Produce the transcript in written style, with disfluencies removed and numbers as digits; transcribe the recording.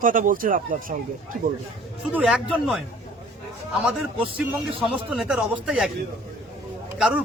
কথা বলছেন আপনার সঙ্গে, কি বলবেন? শুধু একজন নয়, আমাদের পশ্চিমবঙ্গের সমস্ত নেতার অবস্থাই একই। কারুর।